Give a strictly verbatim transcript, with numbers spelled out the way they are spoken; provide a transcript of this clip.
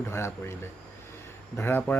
ধৰা পৰিলে। ধৰা পৰা।